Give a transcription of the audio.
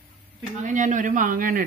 പിന്നെ ഞാൻ ഒരു മാങ്ങയാണ്.